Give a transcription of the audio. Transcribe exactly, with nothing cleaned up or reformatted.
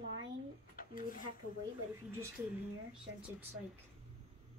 Line, you would have to wait, but if you just came here, since it's like.